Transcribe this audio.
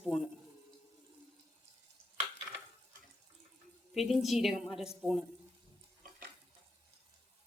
Spoon, പെരിഞ്ചീരകം അര spoon.